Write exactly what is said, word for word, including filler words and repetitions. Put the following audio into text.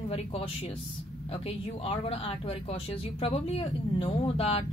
Very cautious. Okay, you are gonna act very cautious. You probably know that.